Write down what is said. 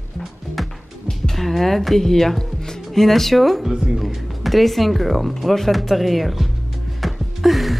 هذه هي. هنا شو؟ Dressing room. Dressing room، غرفة التغيير.